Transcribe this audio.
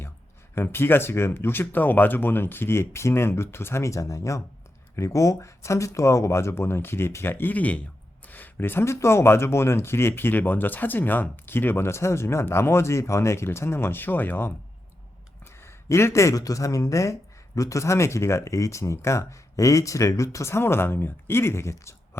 그럼 B가 지금 60도하고 마주보는 길이의 B는 루트 3이잖아요. 그리고 30도하고 마주보는 길이의 B가 1이에요. 우리 30도하고 마주보는 길이의 B를 먼저 찾으면, 길이를 먼저 찾아주면 나머지 변의 길이를 찾는 건 쉬워요. 1대 루트 3인데 루트 3의 길이가 h니까 h를 루트 3으로 나누면 1이 되겠죠.